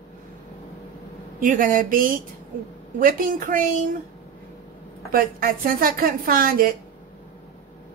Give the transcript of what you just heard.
You're going to beat whipping cream, but since I couldn't find it,